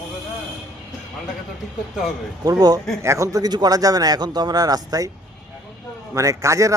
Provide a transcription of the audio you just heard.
মালটাকে তো ঠিক করতে হবে। করব, এখন তো কিছু করা যাবে না, এখন তো আমরা রাস্তায়, মানে কাজের।